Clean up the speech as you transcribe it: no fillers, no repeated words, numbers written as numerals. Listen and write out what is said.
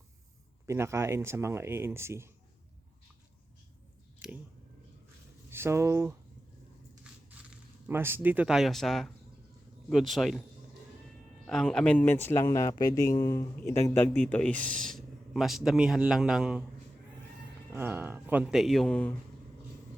Pinakain sa mga ANC. Okay. So, mas dito tayo sa good soil. Ang amendments lang na pwedeng idagdag dito is mas damihan lang ng konti yung